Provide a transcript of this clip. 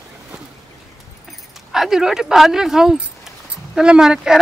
आधी रोटी बाद में खाऊं, पहले मारे केरा।